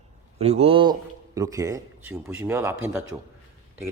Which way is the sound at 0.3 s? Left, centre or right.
Centre.